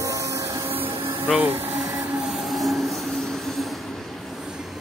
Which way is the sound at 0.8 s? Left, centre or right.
Right.